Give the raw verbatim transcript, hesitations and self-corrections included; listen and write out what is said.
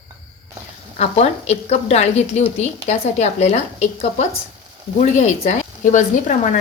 आपण एक कप डाळ घेतली होती, त्यासाठी आपल्याला एक कपच गूळ घ्यायचा आहे. हे वजनी प्रमाणाने.